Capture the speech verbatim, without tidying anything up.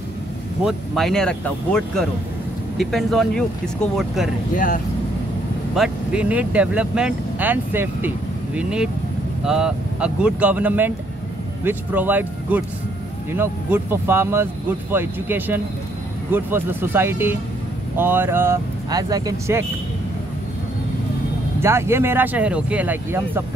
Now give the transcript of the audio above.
बहुत मायने रखता. वोट करो, depends on you किसको वोट कर रहे. Yeah. But we need development and safety. We need uh, a good government which provides goods, you know, good for farmers, good for education, good for the society. और uh, as I can check, जा ये मेरा शहर, okay, like ये हम सबका.